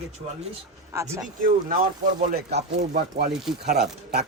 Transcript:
44। আচ্ছা। যদি কেউ নেওয়ার পর বলে কাপড় বা কোয়ালিটি খারাপ, টাকা।